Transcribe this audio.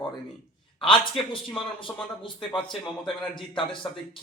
করেনি। আজকে পশ্চিমবাংলার মুসলমানরা বুঝতে পারছে মমতা ব্যানার্জি তাদের সাথে।